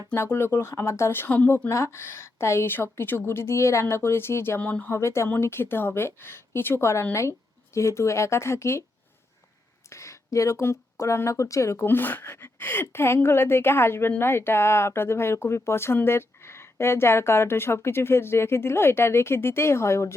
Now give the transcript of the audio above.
না করলে এগুলো আমার দ্বারা সম্ভব না। তাই সব কিছু গুঁড়ি দিয়ে রান্না করেছি, যেমন হবে তেমনই খেতে হবে, কিছু করার নাই, যেহেতু একা থাকি, যেরকম রান্না করছি এরকম। ঠ্যাংগুলো দেখে হাসবেন না, এটা আপনাদের ভাইয়ের খুবই পছন্দের, যার কারণে সব কিছু ফের রেখে দিল, এটা রেখে দিতেই হয় ওর।